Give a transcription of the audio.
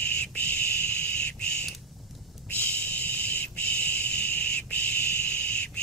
(no speech)